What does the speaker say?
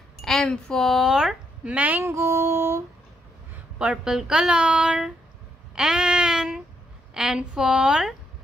M for mango, purple color. N for